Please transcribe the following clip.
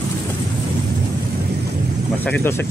Masakit daw sa